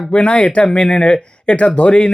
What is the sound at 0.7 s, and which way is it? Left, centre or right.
Speech, left.